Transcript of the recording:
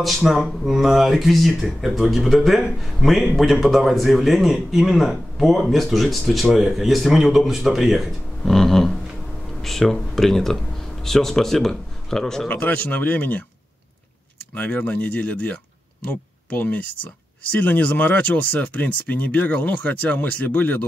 Достаточно на реквизиты этого ГИБДД мы будем подавать заявление именно по месту жительства человека, если ему неудобно сюда приехать. Угу. Все, принято. Все, спасибо. Хорошего. Потрачено времени, наверное, недели две, ну, полмесяца. Сильно не заморачивался, в принципе, не бегал, но хотя мысли были.